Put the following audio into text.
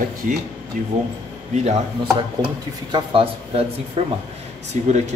Aqui e vou virar, mostrar como que fica fácil para desenformar. Segura aqui.